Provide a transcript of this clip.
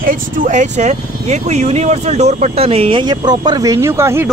H2H है। ये कोई यूनिवर्सल डोर पट्टा नहीं है, ये प्रॉपर वेन्यू का ही।